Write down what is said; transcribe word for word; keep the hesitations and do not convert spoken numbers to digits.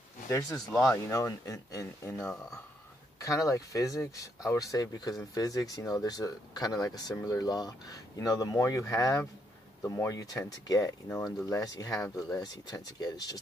There's this law, you know, in, in, in, in uh, kinda like physics, I would say, because in physics, you know, there's a kinda like a similar law. You know, the more you have, the more you tend to get, you know, and the less you have, the less you tend to get. It's just